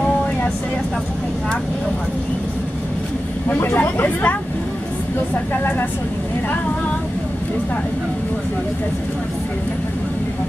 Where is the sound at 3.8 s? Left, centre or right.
Left.